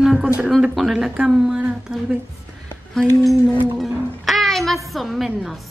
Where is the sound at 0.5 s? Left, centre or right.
Centre.